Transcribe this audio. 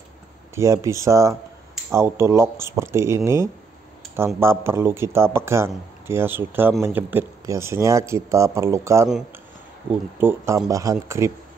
Dia bisa auto lock seperti ini tanpa perlu kita pegang. Dia sudah menjepit. Biasanya kita perlukan untuk tambahan grip.